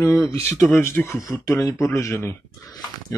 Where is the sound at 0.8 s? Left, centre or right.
Left.